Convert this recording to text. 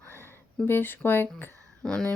বেশ কয়েক মানে।